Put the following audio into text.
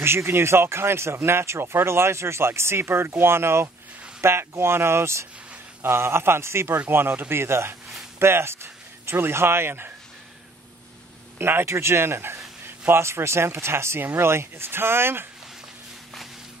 You can use all kinds of natural fertilizers like seabird guano, bat guanos. I find seabird guano to be the best. It's really high in nitrogen and phosphorus and potassium, really. It's time.